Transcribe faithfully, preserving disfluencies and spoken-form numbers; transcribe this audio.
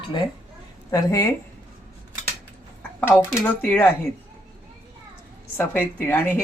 घेतले तर हे पाव किलो तीळ आहेत, सफेद तीळ, आणि हे.